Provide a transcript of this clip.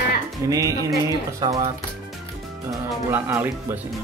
Ini pesawat ulang alik bahasa.